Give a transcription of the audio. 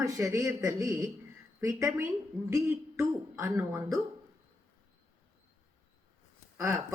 ಶರೀರದಲ್ಲಿ vitamin D2 ಅನ್ನೋ ಒಂದು.